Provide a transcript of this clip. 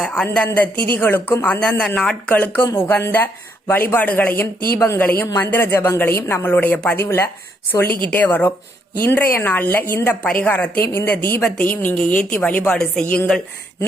அந்தந்த திதிகளுக்கும் அந்தந்த நாட்களுக்கும் உகந்த வழிபாடுகளையும் தீபங்களையும் மந்திர ஜபங்களையும் நம்மளுடைய பதிவுல சொல்லிக்கிட்டே வரோம். இன்றைய நாளில் இந்த பரிகாரத்தையும் இந்த தீபத்தையும் நீங்க ஏத்தி வழிபாடு செய்யுங்கள்.